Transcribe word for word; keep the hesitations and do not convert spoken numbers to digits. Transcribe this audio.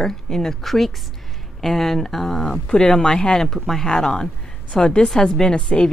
In the creeks and uh, put it on my head and put my hat on. So this has been a savior.